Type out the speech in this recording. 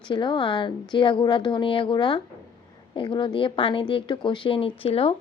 আর জিরা গুঁড়া, ধনিয়া গুঁড়া এগুলো দিয়ে পানি দিয়ে একটু কষিয়ে নিচ্ছিল।